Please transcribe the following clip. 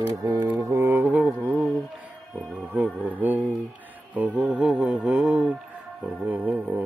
हो हो हो हो हो हो हो हो हो हो हो हो।